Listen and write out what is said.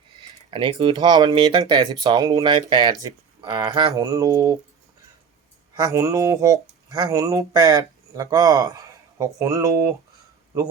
อันนี้คือท่อมันมีตั้งแต่ 12 รูใน 8 10 5 หุนรู 5 หุนรู 6 5 หุนรู 8 แล้วก็ 6 หุนรู